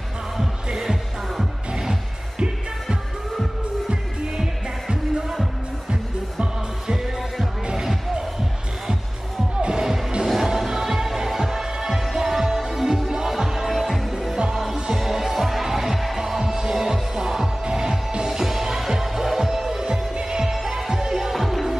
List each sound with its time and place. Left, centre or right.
0.4 s music: centre
3.9 s music: centre
6.4 s music: right
9.8 s music: centre
14.1 s music: centre